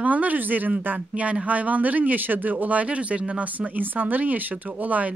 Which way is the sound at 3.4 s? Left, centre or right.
Right.